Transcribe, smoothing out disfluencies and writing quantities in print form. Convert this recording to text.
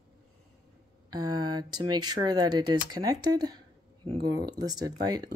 To make sure that it is connected, you can go list